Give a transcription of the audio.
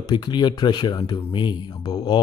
Peculiar treasure unto me above all.